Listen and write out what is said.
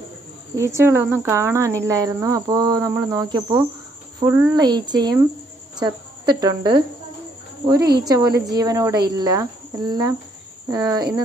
ഈച്ചകളൊന്നും കാണാനില്ലായിരുന്നു. അപ്പോൾ നമ്മൾ നോക്കിയപ്പോൾ ഫുള്ള് ഈച്ചയും ചത്തിട്ടുണ്ട്. ഒരു ഈച്ച പോലും ജീവനോടെ ഇല്ല. എല്ലാം ഇന്ന്.